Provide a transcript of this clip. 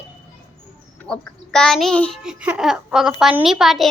కానీ ఒక funny part.